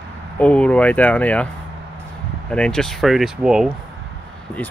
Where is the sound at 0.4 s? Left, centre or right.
Centre.